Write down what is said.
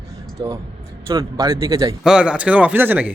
তো চলুন বাড়ির দিকে যাই। ও, আজকে তোমার অফিস আছে নাকি?